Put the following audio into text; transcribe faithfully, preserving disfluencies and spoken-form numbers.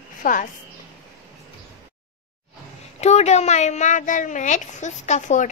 Fast. Today my mother made fuchka for.